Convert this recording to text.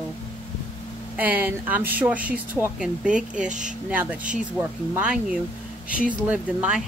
And I'm sure she's talking big-ish now that she's working. Mind you, she's lived in my